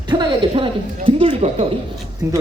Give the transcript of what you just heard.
편하게 할게, 편하게. 등 돌리고 할까 우리? 등.